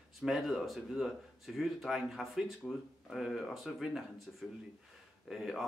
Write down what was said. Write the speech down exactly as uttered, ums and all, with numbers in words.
Smattet og så videre. Så hyttedrengen har frit skud, øh, og så vinder han selvfølgelig. Øh, og